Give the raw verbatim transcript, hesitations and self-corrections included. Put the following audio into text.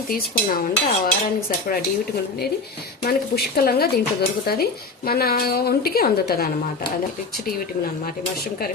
తీసుకున్నామంటే ఆ వారానికి సరిపడా డి విటమిన్ అనేది మనకి పుష్కలంగా దీంట్లో దొరుకుతుంది, మన ఒంటికి అందుతుంది అనమాట. అది rich D vitamin అనమాట మష్రూమ్ కర్రీ.